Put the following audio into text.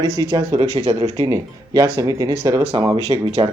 MIDCच्या सुरक्षेच्या दृष्टीने या समितीने सर्वसमावेशक विचार.